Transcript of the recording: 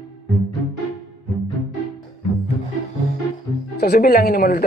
So, su bilang ini model.